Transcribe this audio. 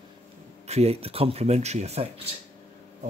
Create the complementary effect.